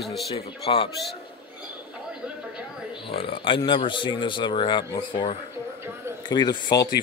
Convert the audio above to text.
And see if it pops. But I never seen this ever happen before. Could be the faulty